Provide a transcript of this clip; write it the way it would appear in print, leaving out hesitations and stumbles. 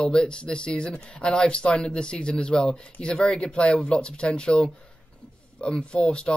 Bits this season, and I've signed him this season as well. He's a very good player with lots of potential. 4-star.